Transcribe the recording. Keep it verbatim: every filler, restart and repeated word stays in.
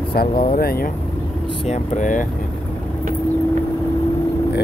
Salvadoreño siempre es.